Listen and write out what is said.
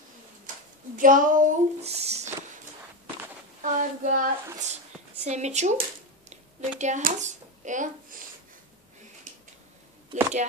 Goals. I've got Sam Mitchell, Luke Dahlhaus, yeah. Luke.